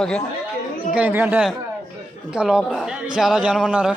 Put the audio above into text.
Okay, ఇంకా ఎందుకంటే ఇంకా లోపల చాలా జనం ఉన్నారు.